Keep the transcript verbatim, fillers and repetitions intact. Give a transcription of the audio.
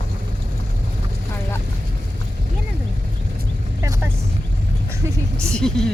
ಅಲ್ಲ. ಏನದು? ಪೆಂಪಸ್.